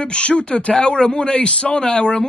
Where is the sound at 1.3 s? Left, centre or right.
Left.